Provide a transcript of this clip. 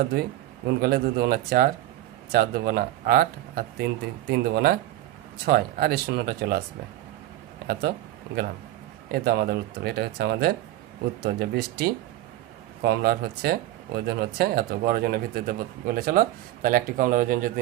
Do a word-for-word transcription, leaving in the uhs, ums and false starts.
দুই গুণ করলে দু দুগুণা চার, চার দুগুণা আট, আর তিন তিন তিন দুগুণা ছয়, আর এই শূন্যটা চলে আসবে, এত গ্রাম। এই তো আমাদের উত্তর। এটা হচ্ছে আমাদের উত্তর যে বিশটি কমলার হচ্ছে ওজন হচ্ছে এত। গড় ওজনের ভিত্তিতে বলেছিল। তাহলে একটি কমলার ওজন যদি